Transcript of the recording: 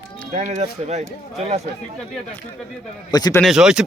ডাইনে যাচ্ছে ভাই, চলে আসো। ওই ছিপটা নিয়ে এসো, ওই ছিপ।